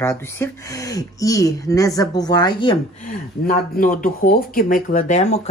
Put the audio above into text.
Градусів. І не забуваємо, на дно духовки ми кладемо.